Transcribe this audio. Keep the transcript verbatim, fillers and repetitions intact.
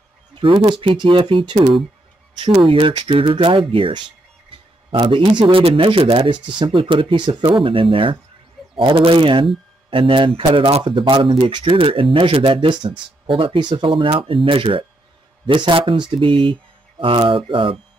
through this P T F E tube to your extruder drive gears. Uh, the easy way to measure that is to simply put a piece of filament in there all the way in and then cut it off at the bottom of the extruder and measure that distance. Pull that piece of filament out and measure it. This happens to be uh, uh,